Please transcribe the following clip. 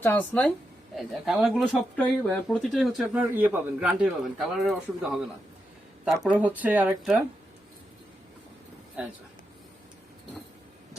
Chance নাই। কালারগুলো সবটাই, প্রতিটাই হচ্ছে আপনার ইয়ে পাবেন, গ্যারান্টি পাবেন, কালারের অসুবিধা হবে না। তারপরে হচ্ছে আরেকটা।